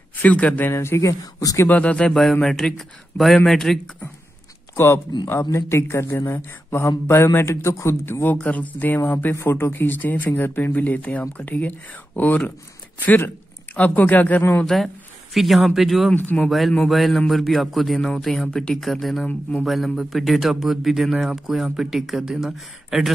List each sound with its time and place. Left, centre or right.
0.1 s speech: left
0.7 s speech: left
1.2 s speech: left
1.7 s a man's voice: left
4.7 s speech: left
8.0 s speech: left
8.4 s speech: left
14.7 s speech: centre
16.2 s speech: left
16.4 s speech: centre
18.8 s speech: centre